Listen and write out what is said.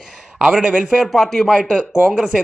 അവരുടെ വെൽഫെയർ പാർട്ടിയുമായിട്ട് കോൺഗ്രസ്.